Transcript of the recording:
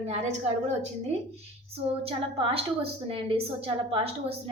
Marriage card కూడా వచ్చింది. So చాలా పాజిటివ్గా వస్తున్నాయండి. సో చాలా పాజిటివ్ వస్తున్నాయి.